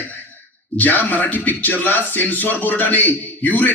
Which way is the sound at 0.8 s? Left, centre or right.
Left.